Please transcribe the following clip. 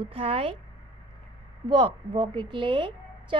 થાય walk. Walk એટલે.